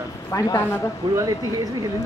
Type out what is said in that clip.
पानी तान्न त। फुटबल यति यसमै खेलिन्छ।